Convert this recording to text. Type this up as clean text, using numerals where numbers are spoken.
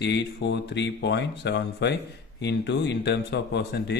843.75 into, in terms of percentage.